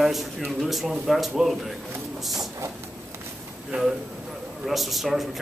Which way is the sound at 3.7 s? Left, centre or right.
Centre.